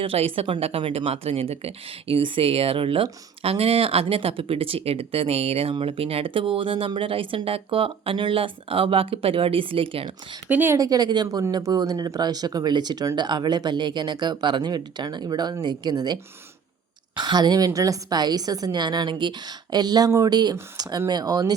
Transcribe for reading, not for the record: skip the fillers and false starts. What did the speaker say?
റൈസൊക്കെ ഉണ്ടാക്കാൻ വേണ്ടി മാത്രമേ ഞാൻ ഇതൊക്കെ യൂസ് ചെയ്യാറുള്ളൂ. അങ്ങനെ അതിനെ തപ്പിപ്പിടിച്ച് എടുത്ത് നേരെ നമ്മൾ പിന്നെ അടുത്ത് പോകുന്നത് നമ്മുടെ റൈസ് ഉണ്ടാക്കുക അതിനുള്ള ബാക്കി പരിപാടീസിലേക്കാണ്. പിന്നെ ഇടയ്ക്കിടയ്ക്ക് ഞാൻ പൊന്നെ പോയി ഒന്ന് രണ്ട് പ്രാവശ്യമൊക്കെ വിളിച്ചിട്ടുണ്ട്. അവളെ പല്ലേക്കാനൊക്കെ പറഞ്ഞു വിട്ടിട്ടാണ് ഇവിടെ വന്ന് നിൽക്കുന്നത്. അതിന് വേണ്ടിയിട്ടുള്ള സ്പൈസസ് ഞാനാണെങ്കിൽ എല്ലാം കൂടി ഒന്നിച്ച്.